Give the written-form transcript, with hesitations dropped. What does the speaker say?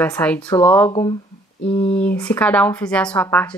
Vai sair disso logo. E se cada um fizer a sua parte,